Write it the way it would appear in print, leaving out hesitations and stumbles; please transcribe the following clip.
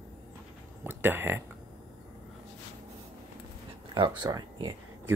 What the heck? Oh, sorry. Yeah.